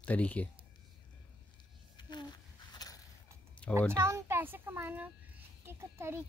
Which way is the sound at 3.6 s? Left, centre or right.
Centre.